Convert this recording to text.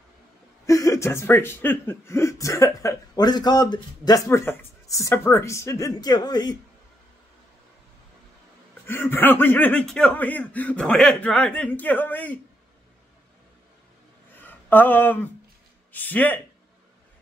Desperation. What is it called? Desperate separation didn't kill me. Probably didn't kill me. The way I drive didn't kill me. Shit.